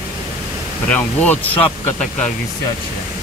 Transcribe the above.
Прям вот шапка такая висячая.